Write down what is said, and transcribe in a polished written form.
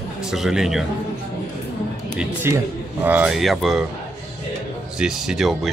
К сожалению, идти. Я бы здесь сидел бы.